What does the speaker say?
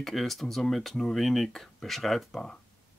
Ist und somit nur wenig beschreibbar.